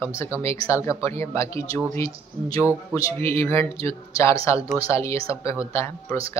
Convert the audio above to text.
कम से कम एक साल का पढ़िए। बाकी जो कुछ भी इवेंट जो 4 साल 2 साल ये सब पे होता है पुरस्कार।